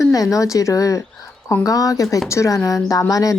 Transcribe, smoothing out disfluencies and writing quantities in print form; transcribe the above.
쓴 에너지를 건강하게 배출하는 나만의.